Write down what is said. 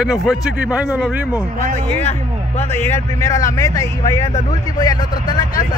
No fue Chiqui más, no lo vimos. Cuando llega el primero a la meta y va llegando el último y el otro está en la casa.